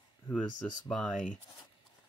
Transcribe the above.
Who is this by?